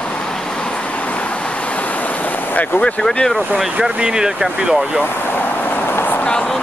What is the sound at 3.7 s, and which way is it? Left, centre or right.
Speech, centre.